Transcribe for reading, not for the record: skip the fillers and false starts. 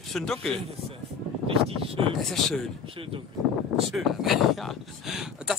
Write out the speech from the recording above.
Schön dunkel. Schön ist das. Richtig schön. Das ist ja schön. Schön dunkel. Schön. Ja. Das